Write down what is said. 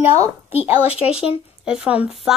No, the illustration is from